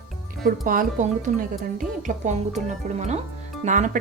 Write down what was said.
ఇప్పుడు పాలు పొంగుతున్నాయి కదండి, ఇట్లా పొంగుతున్నప్పుడు మనం.